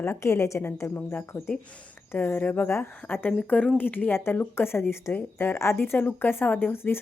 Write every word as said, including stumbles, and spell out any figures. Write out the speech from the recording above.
केल्याच्या नंतर मग दाखवते. तर बघा, आता मी करून घेतली. आता लुक कसा दिसतोय, तर आधीचा लुक कसा दिस.